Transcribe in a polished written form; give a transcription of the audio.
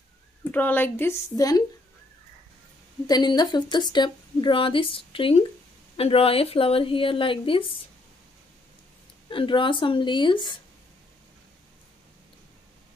Draw like this. Then in the fifth step, draw this string and draw a flower here like this and draw some leaves.